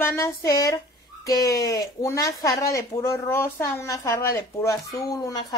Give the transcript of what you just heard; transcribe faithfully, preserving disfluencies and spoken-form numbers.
Van a hacer que una jarra de puro rosa, una jarra de puro azul, una jarra.